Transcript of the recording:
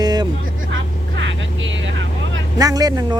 ม พับขากางเกงอะค่ะเพราะว่ามัน นั่งเล่นทางโน้น